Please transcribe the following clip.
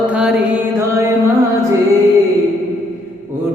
হৃদয় মাঝে।